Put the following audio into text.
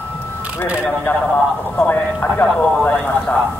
上部の皆様、お勤めありがとうございました。